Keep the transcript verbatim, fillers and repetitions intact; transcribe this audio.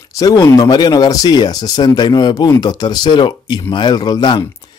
Segundo, Mariano García, sesenta y nueve puntos. Tercero, Ismael Roldán.